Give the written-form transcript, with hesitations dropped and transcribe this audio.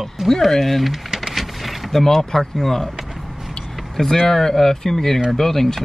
We are in the mall parking lot because they are fumigating our building today.